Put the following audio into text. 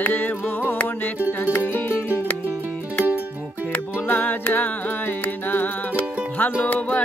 এমন একটা জিনিস মুখে বলা যায় না, ভালোবাসা।